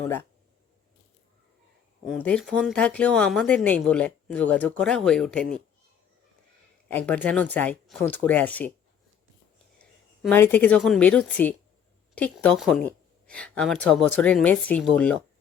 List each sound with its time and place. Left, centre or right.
2.0 s speech: centre
6.8 s speech: centre
10.2 s speech: centre